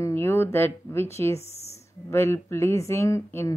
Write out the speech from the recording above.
You that which is well pleasing in.